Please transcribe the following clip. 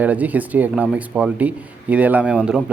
Biology, history, economics, polity இது எல்லாமே வந்துடும்.